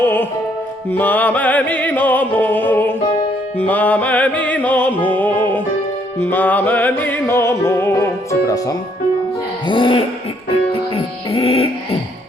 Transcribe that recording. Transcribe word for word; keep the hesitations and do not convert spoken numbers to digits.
Mamę mi momu, mamę mi momu, mamę mi momu. Przepraszam. Dobrze.